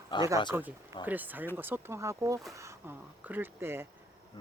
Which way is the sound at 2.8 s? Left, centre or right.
Right.